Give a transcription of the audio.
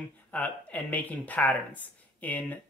And making patterns in